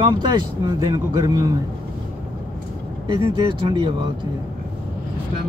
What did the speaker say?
कांपता है दिन को गर्मियों में, इतनी तेज ठंडी हवा होती है। इस टाइम।